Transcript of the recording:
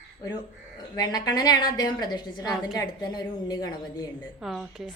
ഒരു വെണ്ണക്കണ്ണനാണ് അദ്ദേഹം പ്രതിഷ്ഠിച്ചത്. അതിന്റെ അടുത്ത് തന്നെ ഒരു ഉണ്ണി ഗണപതിയുണ്ട്. ഓക്കെ.